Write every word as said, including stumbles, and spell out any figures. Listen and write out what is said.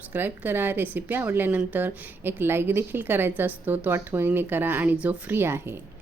Subscribe करा. Recipe आवडल्यानंतर एक like देखील करायचा असतो, तो आठवणीने करा आणि जो फ्री आहे.